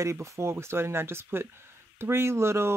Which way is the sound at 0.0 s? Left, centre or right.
Right.